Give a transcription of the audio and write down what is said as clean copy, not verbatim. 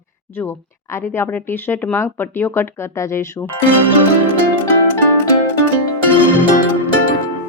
જુઓ, આ રીતે આપણે ટી શર્ટમાં પટ્ટીઓ કટ કરતા જઈશું.